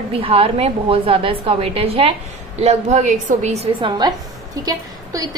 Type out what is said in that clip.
बिहार में बहुत ज्यादा इसका वेटेज है, लगभग 120 नंबर, ठीक है। तो।